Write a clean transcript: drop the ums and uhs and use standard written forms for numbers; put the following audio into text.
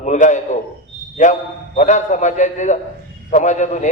मुलगा येतो. या वडार समाजातून.